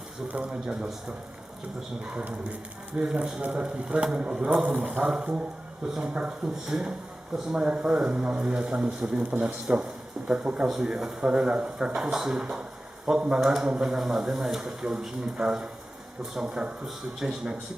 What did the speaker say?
Zupełne dziadostwo. Przepraszam, że tak mówię. Tu jest na przykład taki fragment ogrodu, no parku, to są kaktusy, to są moje akwarele, no ja tam już zrobiłem ponad 100. Tak pokazuję, akwarela, kaktusy pod Malagą Benalmadena jest taki olbrzymi park, to są kaktusy, część Meksyku.